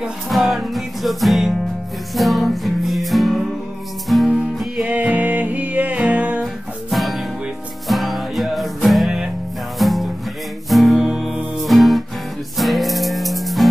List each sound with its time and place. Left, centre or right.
0.3 s music: centre
4.8 s music: right
6.4 s music: centre